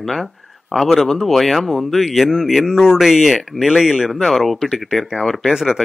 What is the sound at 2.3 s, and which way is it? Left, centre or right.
Speech, centre.